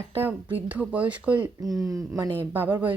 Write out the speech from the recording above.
একটা বৃদ্ধ বয়স্ক মানে বাবার বয়স।